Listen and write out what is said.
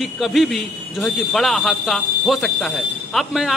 कभी भी जो है कि बड़ा हादसा हो सकता है। अब मैं।